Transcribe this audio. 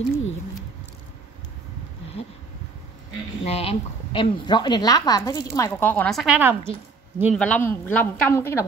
Gì mà. Nè em rọi đèn lát vào em thấy cái chữ Michael Kors còn nó sắc nét không? Chị nhìn vào lòng lòng trong cái đồng.